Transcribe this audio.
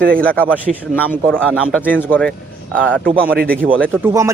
এলাকাবাসীর নামটা চেঞ্জ করে টুপামারি দিঘি বলে। তো টুপামারি।